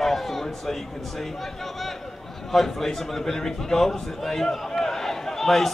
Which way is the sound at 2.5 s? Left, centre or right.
Centre.